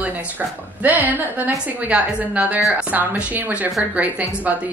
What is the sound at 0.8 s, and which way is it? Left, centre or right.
A woman's voice, right.